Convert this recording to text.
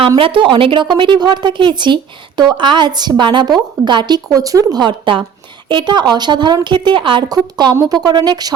আমরা তো অনেক রকমেরই ভর্তা খেয়েছি, তো আজ বানাবো গাটি কচুর ভর্তা। এটা অসাধারণ খেতে আর খুব কম উপকরণে।